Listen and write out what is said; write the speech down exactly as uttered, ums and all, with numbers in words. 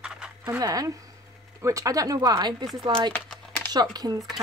And then, which I don't know why, this is like Shopkins.